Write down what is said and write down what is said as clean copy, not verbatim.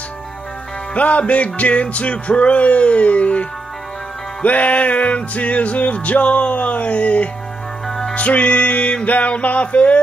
I begin to pray. Then tears of joy stream down my face.